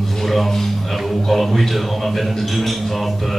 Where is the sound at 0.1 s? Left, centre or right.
Centre.